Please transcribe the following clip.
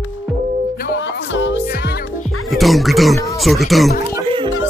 No, bro. Get down, get down, sir, get down.